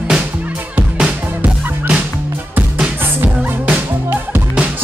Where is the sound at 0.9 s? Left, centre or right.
Centre.